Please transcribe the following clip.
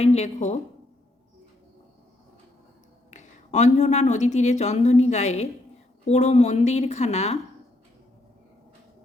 লেখো। অঞ্জনা নদী তীরে চন্দনী গায়ে পোড়ো মন্দিরখানা।